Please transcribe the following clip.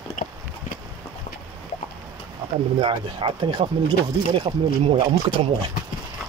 أقل من العادة، عادة يخاف من الجروف دي ولا يخاف من المويه أو مو كثر المويه.